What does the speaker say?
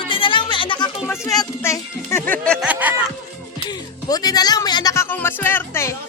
Buti na lang may anak akong maswerte. Buti na lang may anak akong maswerte.